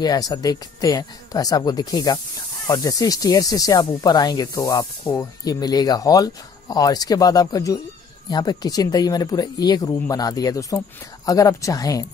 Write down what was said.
ऐसा देखते हैं तो ऐसा आपको दिखेगा। और जैसे स्टेयर से आप ऊपर आएंगे तो आपको ये मिलेगा हॉल। और इसके बाद आपका जो यहाँ पे किचन था, ये मैंने पूरा एक रूम बना दिया है दोस्तों। अगर आप चाहें।